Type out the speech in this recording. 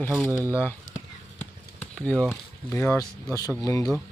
আলহামদুলিল্লাহ। প্রিয় ভিউয়ার্স, দর্শকবিন্দু।